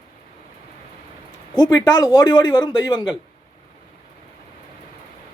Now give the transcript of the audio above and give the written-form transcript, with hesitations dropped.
கூப்பிட்டால் ஓடி ஓடி வரும் தெய்வங்கள்.